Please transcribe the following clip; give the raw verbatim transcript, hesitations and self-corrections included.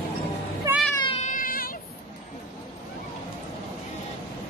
Surprise!